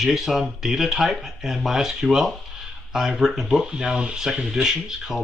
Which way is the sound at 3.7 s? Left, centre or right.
Centre.